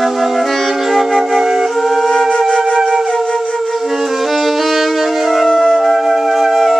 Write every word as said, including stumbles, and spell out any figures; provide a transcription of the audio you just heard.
(no speech)